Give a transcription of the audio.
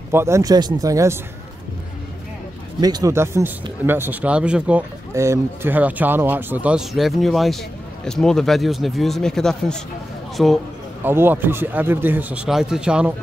But the interesting thing is, it makes no difference the amount of subscribers you've got to how a channel actually does revenue wise. It's more the videos and the views that make a difference. So although I appreciate everybody who subscribed to the channel,